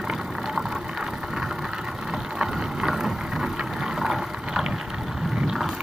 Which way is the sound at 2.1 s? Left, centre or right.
Centre.